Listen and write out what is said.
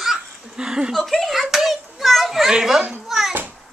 Okay, Ava. One.